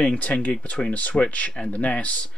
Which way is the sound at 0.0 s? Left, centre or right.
Left.